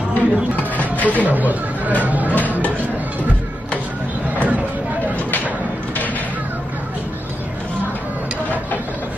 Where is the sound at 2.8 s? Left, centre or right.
Right.